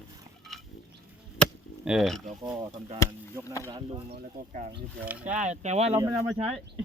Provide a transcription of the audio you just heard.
เออ เราก็ทำการยกนั่งร้านลงเนาะแล้วก็กางเรียบร้อยนะ ใช่ แต่ว่าเราไม่ได้มาใช้